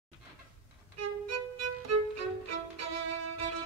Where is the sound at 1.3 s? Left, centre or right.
Right.